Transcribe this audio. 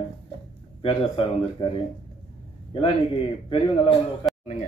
பேரரசு sir வந்திருக்காரு. எல்லாம் இன்றைக்கி பெரியவங்கெல்லாம் வந்து உட்காருங்க.